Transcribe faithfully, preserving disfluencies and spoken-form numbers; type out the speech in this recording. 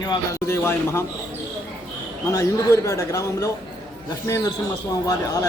దేవాయ నమః. మన ఇందుకూరుపేట గ్రామంలో లక్ష్మీ నరసింహస్వామి వారి ఆలయ.